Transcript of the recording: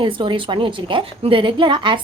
Storage பண்ணி வச்சிருக்கேன். இந்த ரெகுலராக ஏர்.